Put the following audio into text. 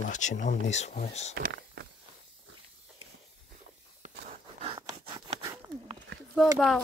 Latching on these flies. We've got about